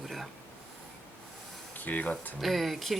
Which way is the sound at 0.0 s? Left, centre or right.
Centre.